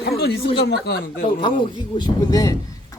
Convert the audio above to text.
한 번 있을까 말까 하는데. 방귀 끼고 싶은데.